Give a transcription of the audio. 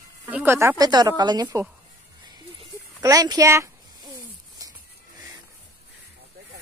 Iko tak petor rok kalaini phu. Kwlai phiya.